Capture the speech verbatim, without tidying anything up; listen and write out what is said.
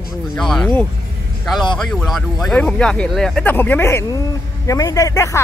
สุดยอด จะรอเขาอยู่รอดูเขาอยู่ เฮ้ยผมอยากเห็นเลยแต่ผมยังไม่เห็นยังไม่ได้ได้ข่าว